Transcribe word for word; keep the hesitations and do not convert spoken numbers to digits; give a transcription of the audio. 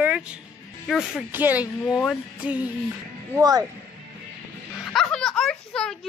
You're forgetting one thing. What? I'm from the Archie Sonic.